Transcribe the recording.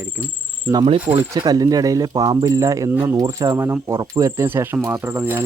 നമ്മൾ ഈ പൊളിച്ച കല്ലിന്റെ ഇടയിൽ പാമ്പില്ല എന്ന് 100% ഉറപ്പ് വരുത്തിയതിന് ശേഷം മാത്രമാണ് ഞാൻ.